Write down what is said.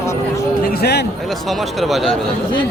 দেখেছেন? এগুলো 6 মাস করে বয়স আসবে দাদা।